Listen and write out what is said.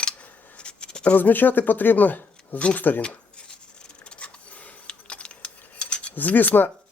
Розмічати потрібно з двох сторін. Звісно,